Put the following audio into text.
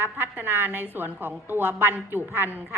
พัฒนาในส่วนของตัวบรรจุภัณฑ์ค่ะ